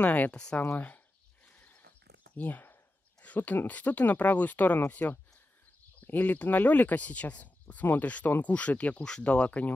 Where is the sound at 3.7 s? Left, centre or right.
Left.